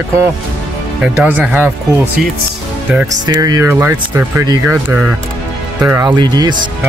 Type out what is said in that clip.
It doesn't have cool seats. The exterior lights, they're pretty good. They're LEDs.